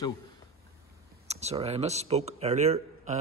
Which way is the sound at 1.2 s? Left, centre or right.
Centre.